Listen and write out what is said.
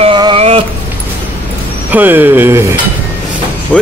嘿。